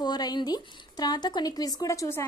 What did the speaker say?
4 అయింది. తర్వాత కొన్ని క్విజ్ కూడా చూసాను.